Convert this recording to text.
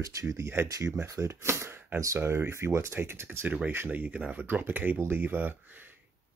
To the head tube method. And so if you were to take into consideration that you're going to have a dropper cable lever,